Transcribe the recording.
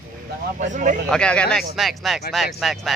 Okay, next, next, next, next, next, next.